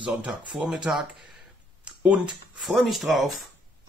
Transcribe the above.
Sonntagvormittag und freue mich drauf.